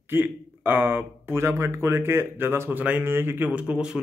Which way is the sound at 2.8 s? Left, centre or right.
Right.